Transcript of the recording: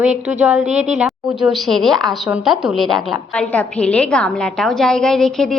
একটু জল দিয়ে দিলাম। পুজো সেরে আসনটা তুলে রাখলাম। জলটা ফেলে গামলাটাও জায়গায় রেখে দিলাম।